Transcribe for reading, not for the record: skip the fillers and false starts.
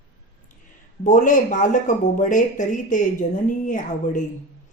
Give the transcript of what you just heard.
बोले बालक बोबडे तरी ते जननीये आवडे.